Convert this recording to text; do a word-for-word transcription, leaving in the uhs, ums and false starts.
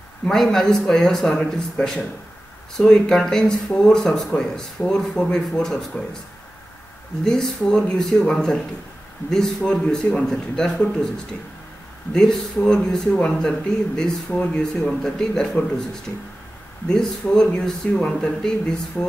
My magic squares are little special. So it contains four subsquares, four four by four subsquares. This four gives you one thirty. This four gives you one thirty, therefore two sixty. This four gives you one thirty, this four gives you one thirty, therefore two sixty. This four gives you one thirty, this four